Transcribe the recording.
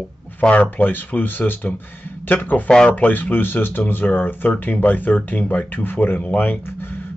Fireplace flue system. Typical fireplace flue systems are 13 by 13 by 2 foot in length.